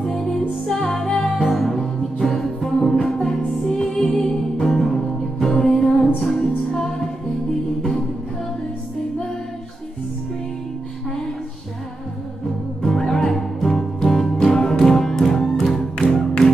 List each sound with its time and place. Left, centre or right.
0.0 s music: left
3.1 s music: centre
3.6 s music: centre
12.8 s music: centre